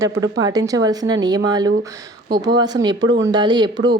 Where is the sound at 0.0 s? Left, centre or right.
Centre.